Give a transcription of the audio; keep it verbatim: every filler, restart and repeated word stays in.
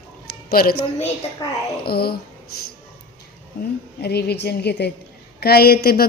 परत. मम्मी, इथं काय? रिव्हिजन घेत आहेत. काय येते बघ.